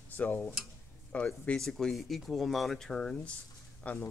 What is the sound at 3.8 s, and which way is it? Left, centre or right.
Speech, centre.